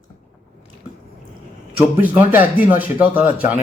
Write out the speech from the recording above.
24 ঘন্টা একদিন হয় সেটাও তারা জানে।